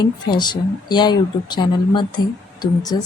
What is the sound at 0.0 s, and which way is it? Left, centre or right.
A woman's voice, centre.